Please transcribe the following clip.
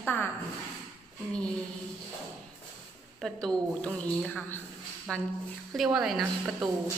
ต่าง มี ประตูตรงนี้นะคะ บานเขาเรียกว่าอะไรนะ ประตู